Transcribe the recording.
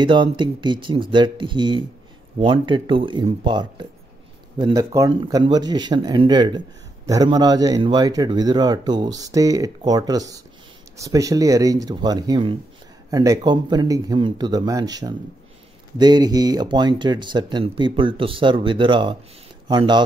Vedantic teachings that he wanted to impart. When the conversation ended, Dharmaraja invited Vidura to stay at quarters specially arranged for him and accompanied him to the mansion. There he appointed certain people to serve Vidura and